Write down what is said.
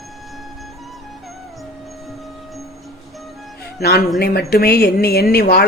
நான் உன்னை மட்டுமே எண்ணி எண்ணி வாழ.